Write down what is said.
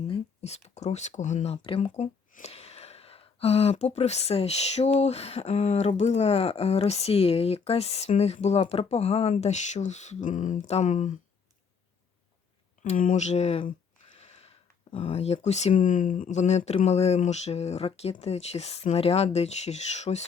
Із Покровського напрямку. Попри все, що робила Росія? Якась в них була пропаганда, що там, може, якусь їм вони отримали, може, ракети чи снаряди, чи щось.